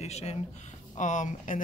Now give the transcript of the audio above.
And